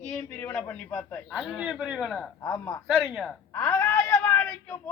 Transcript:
அங்கேயும் பிரிவினை பண்ணி பார்த்தேன். அங்கேயும் பிரிவினை. ஆமா. சரிங்க. ஆகாயவாணிக்கும்.